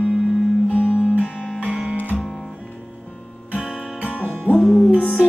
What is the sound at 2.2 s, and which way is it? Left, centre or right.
Music, centre.